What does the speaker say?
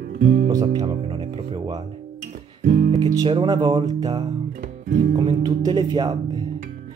Lo sappiamo che non è proprio uguale. E che c'era una volta, come in tutte le fiabe,